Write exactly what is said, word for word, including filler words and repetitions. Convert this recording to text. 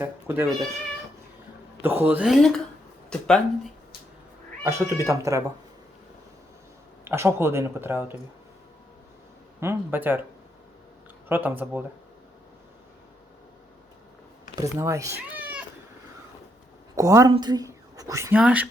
Куди ведеш? До холодильника? Ти впевнений? А що тобі там треба? А що в холодильнику треба тобі? М, батяр? Що там забули? Признавайся. Корм твій, вкусняшка.